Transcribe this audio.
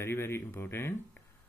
Very very important.